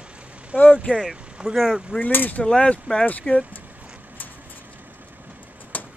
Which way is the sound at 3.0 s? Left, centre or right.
Left.